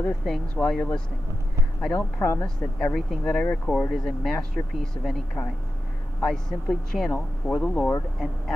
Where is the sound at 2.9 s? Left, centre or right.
Centre.